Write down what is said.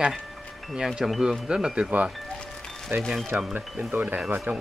Nhang trầm hương rất là tuyệt vời. Đây nhang trầm đây, bên tôi để vào trong.